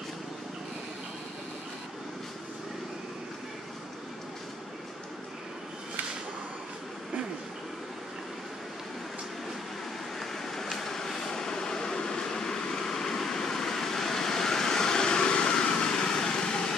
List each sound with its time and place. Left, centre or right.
10.1 s vehicle: centre